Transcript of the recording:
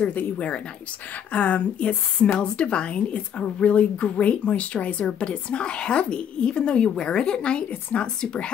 That you wear at night. It smells divine. It's a really great moisturizer, but it's not heavy. Even though you wear it at night, it's not super heavy.